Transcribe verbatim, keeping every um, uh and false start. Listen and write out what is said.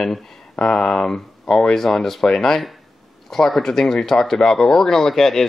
Um, always on display at night. Clock, which are things we've talked about, but what we're gonna look at is